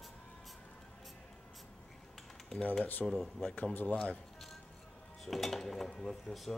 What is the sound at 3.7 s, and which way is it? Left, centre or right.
Speech, left.